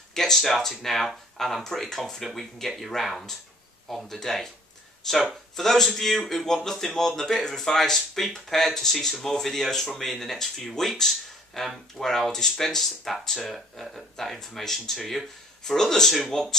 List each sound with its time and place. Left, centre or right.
0.1 s speech: centre